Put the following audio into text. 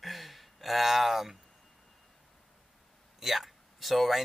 Yeah. So right